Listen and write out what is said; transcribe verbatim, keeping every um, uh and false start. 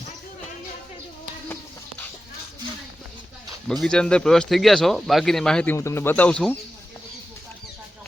બગીચા અંદર પ્રવેશ થઈ ગયા છો, બાકીની માહિતી હું તમને બતાવું છું.